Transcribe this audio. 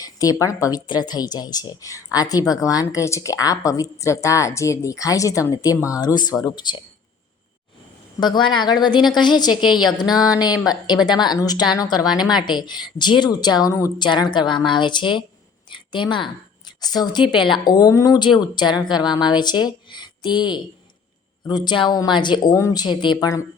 તે પણ પવિત્ર થઈ જાય છે. આથી ભગવાન કહે છે કે આ પવિત્રતા જે દેખાય છે તમને તે મારું સ્વરૂપ છે. ભગવાન આગળ વધીને કહે છે કે યજ્ઞ અને એ બધામાં અનુષ્ઠાનો કરવાને માટે જે ઋચાઓનું ઉચ્ચારણ કરવામાં આવે છે તેમાં સૌથી પહેલાં ઓમનું જે ઉચ્ચારણ કરવામાં આવે છે તે ઋચાઓમાં જે ઓમ છે તે પણ.